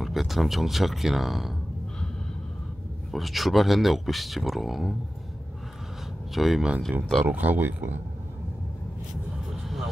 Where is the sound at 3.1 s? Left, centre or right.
Centre.